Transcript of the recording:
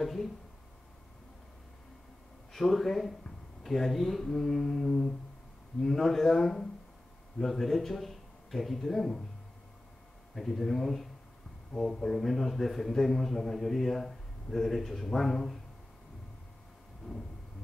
Aquí surge que allí no le dan los derechos que aquí tenemos. Aquí tenemos, o por lo menos defendemos la mayoría de derechos humanos.